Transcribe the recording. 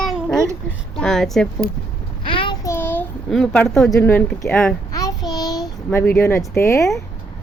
చెప్పు. పడతావు జున్ను వెనకకి. మా వీడియో నచ్చితే.